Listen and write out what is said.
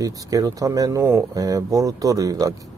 り付けるための、ボルト類が